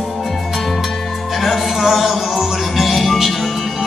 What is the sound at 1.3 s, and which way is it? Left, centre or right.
Music, centre.